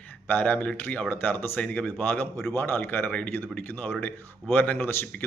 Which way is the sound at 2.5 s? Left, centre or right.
Left.